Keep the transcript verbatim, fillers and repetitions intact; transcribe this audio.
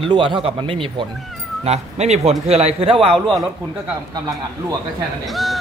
รั่วเท่ากับมันไม่มีผล นะไม่มีผลคืออะไรคือถ้าวาล์วรั่วรถคุณก็กำลังอัดรั่วก็แค่นั้นเอง